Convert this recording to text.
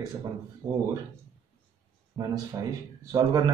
X upon 4 minus 5 solve करना।